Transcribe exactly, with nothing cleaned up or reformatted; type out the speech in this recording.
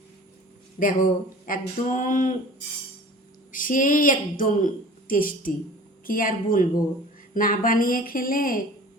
দেখো একদম সেই একদম টেস্টি, কি আর বলবো, না বানিয়ে খেলে।